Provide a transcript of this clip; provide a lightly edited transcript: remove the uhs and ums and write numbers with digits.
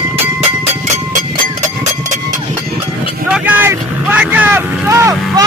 So guys, welcome to